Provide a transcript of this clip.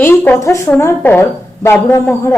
এই কথা শোনার পর বাবুরাম মহারাজ।